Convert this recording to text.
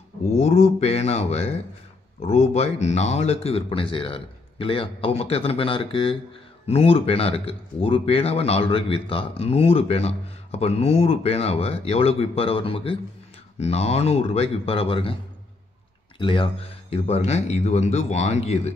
ஒரு பேனாவை ரூபாய் 4க்கு விற்பனை செய்கிறாரு இல்லையா? அப்போ மொத்தம் எத்தனை பேனா இருக்குது? 100 பேனா இருக்குது. ஒரு பேனாவை 4 ரூபாய்க்கு விற்றா 100 பேனா. அப்போ 100 பேனாவை எவ்வளோக்கு விற்பார் அவர்? நமக்கு 400 ரூபாய்க்கு விற்பாரா பாருங்க இல்லையா? இது பாருங்க, இது வந்து வாங்கியது.